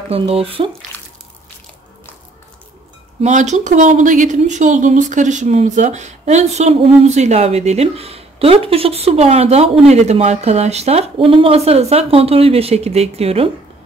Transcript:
Olsun. Macun kıvamına getirmiş olduğumuz karışımımıza en son unumuzu ilave edelim. 4,5 su bardağı un eledim arkadaşlar. Unumu azar azar kontrollü bir şekilde ekliyorum.